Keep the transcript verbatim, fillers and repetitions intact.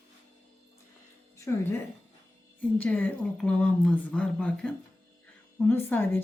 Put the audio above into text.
Şöyle ince oklavamız var bakın. Bunu sadece